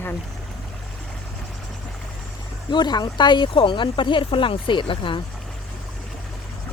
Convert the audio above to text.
อยู่ทางใต้ของอันประเทศฝรั่งเศสล่ะค่ะ